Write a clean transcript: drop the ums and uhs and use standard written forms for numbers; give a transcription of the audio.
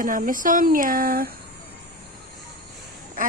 नाम है सौम्या।